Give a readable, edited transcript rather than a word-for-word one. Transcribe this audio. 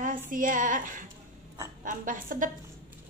Rahasia tambah sedap.